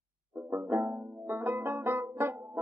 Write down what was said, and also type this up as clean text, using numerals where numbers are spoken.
(no speech)